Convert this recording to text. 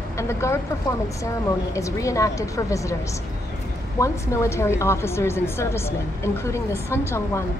And the guard performance ceremony is reenacted for visitors. Once military officers and servicemen, including the Seungjeongwon